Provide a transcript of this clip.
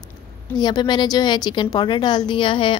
यहाँ पे मैंने जो है चिकन पाउडर डाल दिया है।